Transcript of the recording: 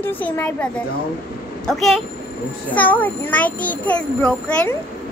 To see my brother. Okay, so my teeth is broken.